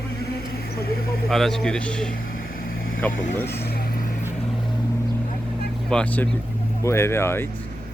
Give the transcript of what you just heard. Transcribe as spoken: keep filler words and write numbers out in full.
Araç giriş kapımız. Bahçe bu eve ait.